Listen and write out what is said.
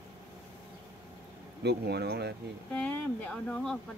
ลูบหัวน้องเลยพี่ แต้มเดี๋ยวเอาน้องออกก่อน